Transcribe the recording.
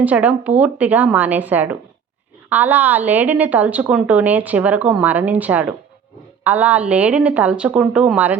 పూర్తిగా మానేశాడు. అలా ఆ లేడిని తలుచుకుంటూనే చివరకు మరణించాడు. అలా లేడిని తలుచుకుంటూ.